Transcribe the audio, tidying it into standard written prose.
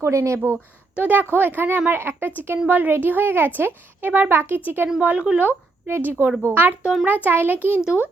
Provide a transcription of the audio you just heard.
করে নেব। তো দেখো, এখানে আমার একটা চিকেন বল রেডি হয়ে গেছে। এবার বাকি চিকেন বলগুলো রেডি করব। আর তোমরা চাইলে কিন্তু